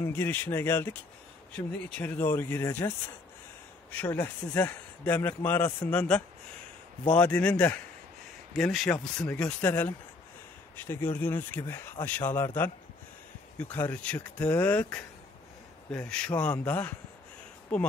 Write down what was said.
Girişine geldik. Şimdi içeri doğru gireceğiz. Şöyle size Demrek Mağarası'ndan da vadinin de geniş yapısını gösterelim. İşte gördüğünüz gibi aşağılardan yukarı çıktık ve şu anda bu